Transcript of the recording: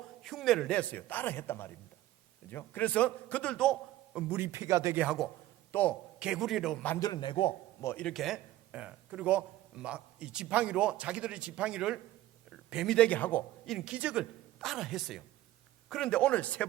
흉내를 냈어요. 따라했단 말입니다. 그죠? 그래서 그들도 물이 피가 되게 하고 또 개구리로 만들어내고 뭐 이렇게, 그리고 막 이 지팡이로 자기들의 지팡이를 뱀이 되게 하고 이런 기적을 따라했어요. 그런데 오늘 세